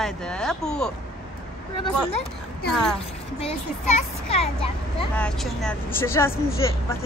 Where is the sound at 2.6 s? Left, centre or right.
Centre.